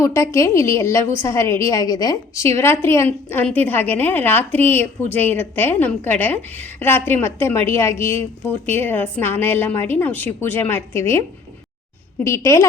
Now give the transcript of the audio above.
ಊಟಕ್ಕೆ ಇಲ್ಲಿ ಎಲ್ಲವೂ ಸಹ ರೆಡಿ ಆಗಿದೆ. ಶಿವರಾತ್ರಿ ಅಂತಿದ ಹಾಗೇ ರಾತ್ರಿ ಪೂಜೆ ಇರುತ್ತೆ ನಮ್ಮ ಕಡೆ. ರಾತ್ರಿ ಮತ್ತೆ ಮಡಿಯಾಗಿ ಪೂರ್ತಿ ಸ್ನಾನ ಎಲ್ಲ ಮಾಡಿ ನಾವು ಶಿವಪೂಜೆ ಮಾಡ್ತೀವಿ. ಡೀಟೇಲ್.